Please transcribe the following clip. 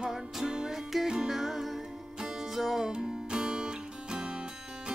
Hard to recognize, oh.